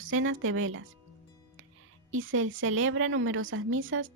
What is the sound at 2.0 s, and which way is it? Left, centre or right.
Speech, right.